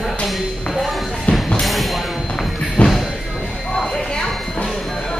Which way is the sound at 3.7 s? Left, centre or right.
Centre.